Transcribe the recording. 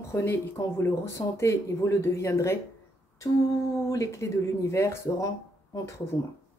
Prenez et quand vous le ressentez et vous le deviendrez, tous les clés de l'univers seront entre vos mains.